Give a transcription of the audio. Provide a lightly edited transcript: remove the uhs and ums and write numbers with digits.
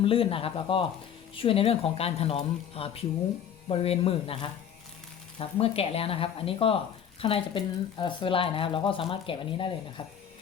ลื่นนะครับ แล้วก็ช่วยในเรื่องของการถนอมผิวบริเวณมือนะครับ ครับ เมื่อแกะแล้วนะครับ อันนี้ก็ข้างในจะเป็นเซอร์ไลน์นะครับ เราก็สามารถแกะอันนี้ได้เลยนะครับ